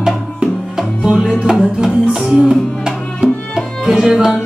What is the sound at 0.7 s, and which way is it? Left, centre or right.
Music, centre.